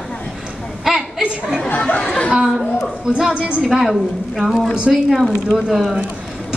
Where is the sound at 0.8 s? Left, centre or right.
Centre.